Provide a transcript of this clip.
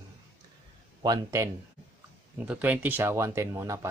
110. Kung 220 siya, 110 muna.